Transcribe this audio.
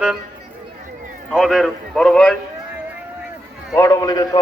আমাদের বড় ভাই ওয়ার্ড আওয়ামী লীগের।